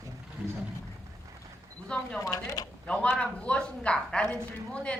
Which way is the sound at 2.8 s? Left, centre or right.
Centre.